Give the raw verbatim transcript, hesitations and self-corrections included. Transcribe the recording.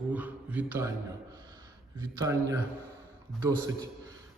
У вітальню. Вітальня досить.